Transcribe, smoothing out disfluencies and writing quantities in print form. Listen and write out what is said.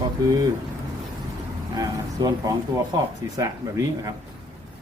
ก็คือ ส่วนของตัวครอบศีรษะแบบนี้นะครับ